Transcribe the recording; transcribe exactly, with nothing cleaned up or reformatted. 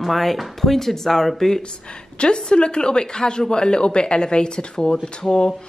My pointed Zara boots, just to look a little bit casual but a little bit elevated for the tour.